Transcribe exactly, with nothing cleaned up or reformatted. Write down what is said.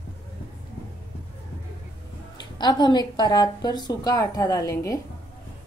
अब हम एक परात पर सूखा आटा डालेंगे।